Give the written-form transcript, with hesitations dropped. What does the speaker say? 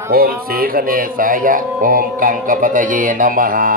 โอมศรีคเนสายะโอมกังกปตเยนะมหา